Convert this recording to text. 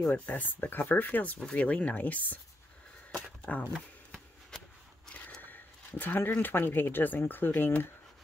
With this, the cover feels really nice. It's 120 pages, including